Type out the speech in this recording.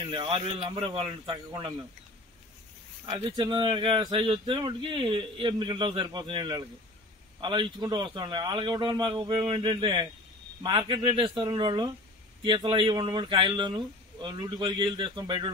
6000 number ఇవ్వాలండి తగ్గకుండా మేము. అది చిన్నగా సైజు వస్తే మటుకి 8 క్వింటాలు సరిపోతున్నాయండి వాళ్ళకి. అలా ఇచ్చుకుంటూ వస్తామండి. వాళ్ళకి ఇవ్వడం వల్ల మాకు ఉపయోగం ఏంటంటే మార్కెట్ రేట్ ఇస్తారండి వాళ్ళు. తీతలు అవి ఉండమండి కాయల్లోను 110 కేజీలు తెస్తాం బయట.